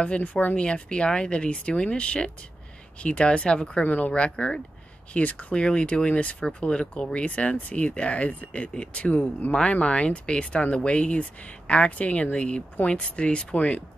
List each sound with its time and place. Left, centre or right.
0.0 s speech: left
0.6 s speech: left
3.8 s speech: left
4.1 s speech: left